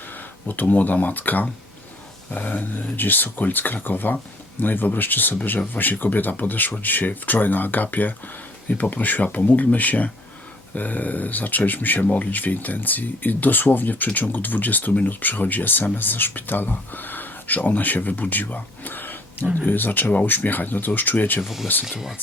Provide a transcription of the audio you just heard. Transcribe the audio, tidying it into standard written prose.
Bo to młoda matka, gdzieś z okolic Krakowa. No i wyobraźcie sobie, że właśnie kobieta podeszła dzisiaj, wczoraj na Agapie i poprosiła, pomódlmy się. Zaczęliśmy się modlić w jej intencji i dosłownie w przeciągu 20 minut przychodzi SMS ze szpitala, że ona się wybudziła. No, zaczęła uśmiechać. No to już czujecie w ogóle sytuację.